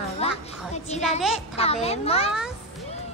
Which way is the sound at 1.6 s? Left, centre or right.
Centre.